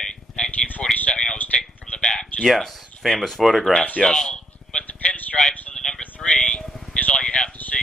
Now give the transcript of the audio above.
1947, you know, it was taken from the back. Just Yes, famous photograph, yes. But the pinstripes and the number 3 is all you have to see.